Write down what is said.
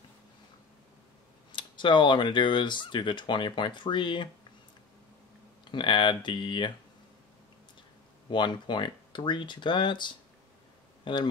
So all I'm going to do is do the 20.3 and add the 1.3 to that, and then